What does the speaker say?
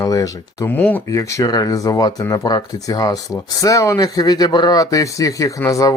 Належить. Тому, якщо реалізувати на практиці гасло «все у них відібрати і всіх їх на завод»,